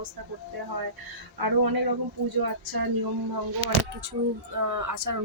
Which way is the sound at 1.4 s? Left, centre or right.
Right.